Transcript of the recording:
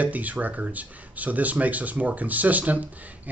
These records. So this makes us more consistent.